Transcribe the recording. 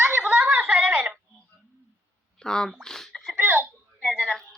Bence bundan sonra söylemeyelim. Tamam. Sürpriz olsun dedim.